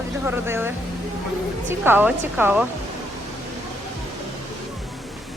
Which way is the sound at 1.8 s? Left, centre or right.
Centre.